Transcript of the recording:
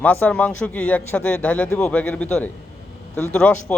মাছ আর মাংস কি একসাথে ঢাইলে দিব ব্যাগের ভিতরে? তাহলে তো রস।